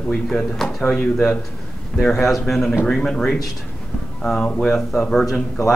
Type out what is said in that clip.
We could tell you that there has been an agreement reached with Virgin Galactic.